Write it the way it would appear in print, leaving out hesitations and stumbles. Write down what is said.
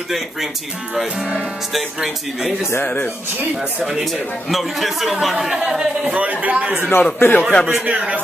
Dave Green TV, right? It's Dave Green TV. Yeah, it is. Can I sit on your knee? No, you can't sit on my knee. You've already been there. You know the video cameras. Been there.